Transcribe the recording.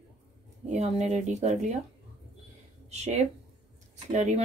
ये हमने रेडी कर लिया शेप। स्लरी।